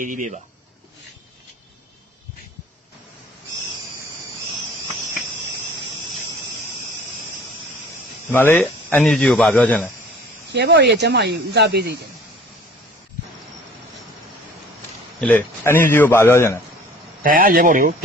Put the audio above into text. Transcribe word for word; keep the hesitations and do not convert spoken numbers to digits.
ဖြည့်ဆည်းပေးပါ။ ဒီမှာလေး N U G ကိုဘာပြောချင်လဲ။ ရဲဘော်ရဲ့ကျန်းမာရေးဦးစားပေးစေချင်တယ်။ ဒီလေ N U G ကိုဘာပြောချင်လဲ။ ဒဏ်ရာရဲဘော်တွေကို။